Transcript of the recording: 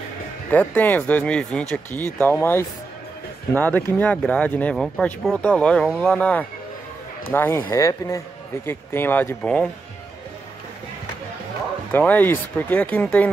Até tem os 2020 aqui e tal, mas nada que me agrade, né? Vamos partir para outra loja, vamos lá na Ri Happy, né? Ver o que que tem lá de bom. Então é isso, porque aqui não tem.